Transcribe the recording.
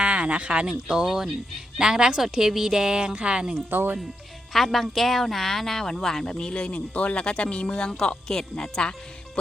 นะคะ1ต้น นางรักสดเทวีแดงค่ะ1ต้นธาตุบางแก้วนะหน้าหวานๆแบบนี้เลย1ต้น แล้วก็จะมีเมืองเกาะเกร็ดนะจ๊ะ